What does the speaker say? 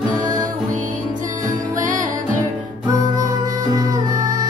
The wind and weather. La la la la.